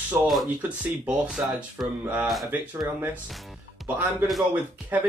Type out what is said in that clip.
So you could see both sides from a victory on this. But I'm going to go with Kevin.